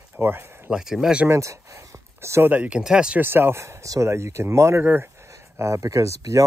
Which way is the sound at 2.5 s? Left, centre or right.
Right.